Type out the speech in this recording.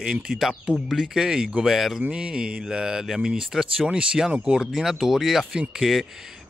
Entità pubbliche, i governi, le amministrazioni siano coordinatori affinché